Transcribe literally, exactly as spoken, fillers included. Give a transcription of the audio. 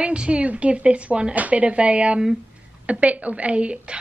I'm going to give this one a bit of a um a bit of a